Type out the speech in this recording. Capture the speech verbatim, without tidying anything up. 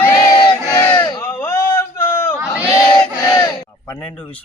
आवाज दो। పన్నెండు విశ్వ.